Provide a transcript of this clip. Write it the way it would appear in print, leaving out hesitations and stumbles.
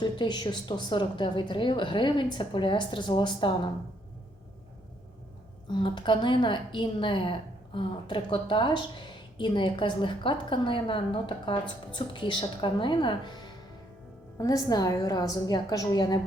1149 гривень, це поліестер з еластаном. Тканина і не трикотаж, і не якась легка тканина, але така цупкіша тканина. Не знаю разом, я кажу, я не